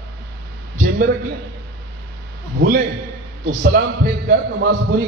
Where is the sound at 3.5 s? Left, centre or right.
Right.